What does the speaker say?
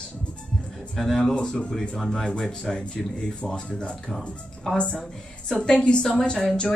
And I'll also put it on my website, jimafoster.com. Awesome. So thank you so much. I enjoyed